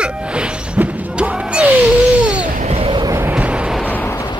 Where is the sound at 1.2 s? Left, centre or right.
Right.